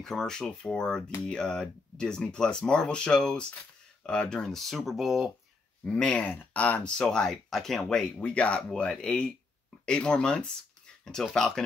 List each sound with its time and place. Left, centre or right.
0.0 s speech: centre
5.9 s speech: centre
7.0 s speech: centre
7.9 s speech: centre